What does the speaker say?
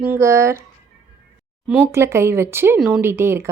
Finger. மூக்கில் கை வச்சு நோண்டிகிட்டே இருக்கா.